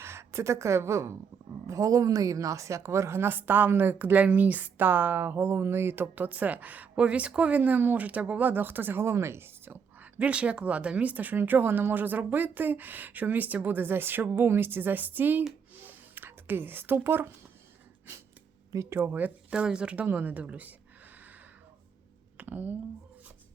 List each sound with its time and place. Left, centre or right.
0.0 s speech: right
1.6 s speech: right
3.2 s a woman's voice: right
6.1 s speech: right
7.0 s speech: right
10.2 s speech: right
15.7 s whispering: right
18.7 s speech: right
19.0 s speech: right
19.5 s speech: centre
20.1 s speech: right
22.4 s speech: right